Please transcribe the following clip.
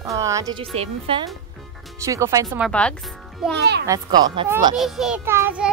Aw, did you save him, Finn? Should we go find some more bugs? Yeah. Let's go. Let's look.